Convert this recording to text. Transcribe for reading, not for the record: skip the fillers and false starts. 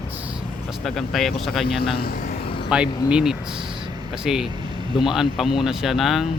Tapos nagantay ako sa kanya ng 5 minutes kasi dumaan pa muna siya ng